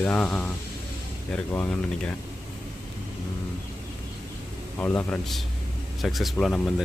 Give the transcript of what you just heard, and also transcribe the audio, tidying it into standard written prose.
தான் இறக்குவாங்கன்னு நினைக்கிறேன். அவ்வளோதான் ஃப்ரெண்ட்ஸ், சக்ஸஸ்ஃபுல்லாக நம்ம இந்த.